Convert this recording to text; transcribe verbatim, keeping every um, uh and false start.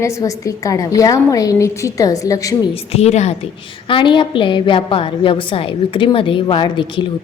स्वस्तिक काढावे. यामुळे निश्चितच लक्ष्मी स्थिर राहते आणि आपले व्यापार, व्यवसाय, विक्रीमध्ये वाढ देखील होते.